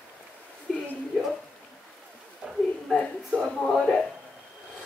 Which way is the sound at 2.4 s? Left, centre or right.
Centre.